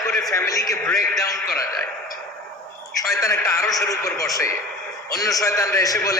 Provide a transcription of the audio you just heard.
করে ফ্যামিলিকে break down করা যায়। শয়তান একটা আরশের উপর বসে, অন্য শয়তানরা এসে বলে।